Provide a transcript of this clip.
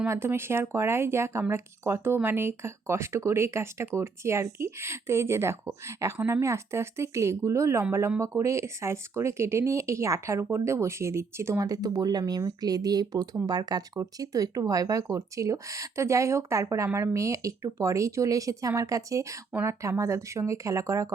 মাধ্যমে শেয়ার করাই যাক আমরা কি কত মানে কষ্ট করে এই কাজটা করছি আর কি। তো এই যে দেখো, এখন আমি আস্তে আস্তে ক্লেগুলো লম্বা লম্বা করে সাইজ করে কেটে নিয়ে এই আঠার উপর দিয়ে বসিয়ে দিচ্ছি। তোমাদের তো বললামই আমি ক্লে দিয়ে প্রথমবার কাজ করছি, তো একটু ভয় ভয় করছিল। তো যাই হোক, তারপর আমার মেয়ে একটু পরেই চলে এসেছে আমার কাছে, ওনার ঠাম্মা দাদুর সঙ্গে খেলা করা।